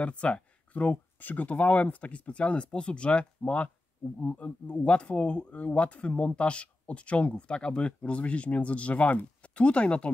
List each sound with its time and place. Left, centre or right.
0.0 s speech: left